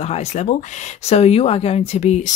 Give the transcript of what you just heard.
The highest level. So you are going to be